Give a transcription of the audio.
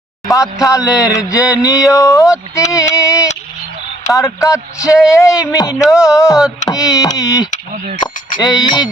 পাথালের যে নিয়তি, তার কাছে এই মিনতি, এই।